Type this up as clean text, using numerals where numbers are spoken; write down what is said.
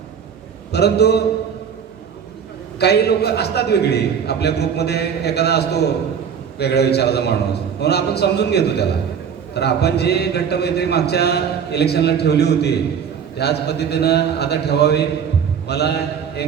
परंतु काही लोक असतात वेगळी. आपल्या ग्रुपमध्ये एखादा असतो वेगळ्या विचाराचा माणूस, म्हणून आपण समजून घेतो त्याला. तर आपण जी घट्ट मैत्री मागच्या इलेक्शनला ठेवली होती, त्याच पद्धतीनं आता ठेवावी. मला एक.